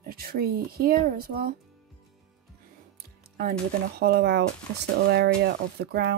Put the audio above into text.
A tree here as well. And we're going to hollow out this little area of the ground.